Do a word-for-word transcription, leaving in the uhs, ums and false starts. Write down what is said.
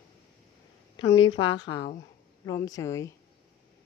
ทางนี้ฟ้าขาว ลมเฉย